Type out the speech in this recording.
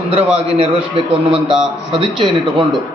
ಸುಂದರವಾಗಿ ನೆರವೇರಿಸಬೇಕು ಅನ್ನುವಂಥ ಸದಿಚ್ಛೆಯನ್ನಿಟ್ಟುಕೊಂಡು.